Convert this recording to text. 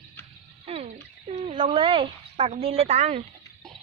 ลงเลย ปากดินเลยตัง